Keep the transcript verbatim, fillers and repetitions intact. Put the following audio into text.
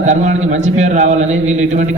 ధర్మానికి మంచి పేరు రావాలని వీళ్ళు ఇటువంటి.